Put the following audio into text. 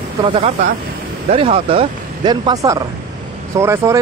Transjakarta dari halte Denpasar. Sore-sore.